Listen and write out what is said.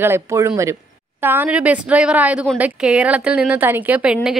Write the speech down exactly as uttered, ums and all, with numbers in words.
എപ്പോഴും വരും. താനൊരു ബസ് ഡ്രൈവർ ആയതുകൊണ്ട് കേരളത്തിൽ നിന്ന് തനിക്ക് പെണ്ണ്.